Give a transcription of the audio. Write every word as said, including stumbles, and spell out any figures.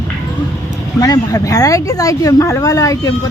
মানে varieties item, ভালো ভালো আইটেম।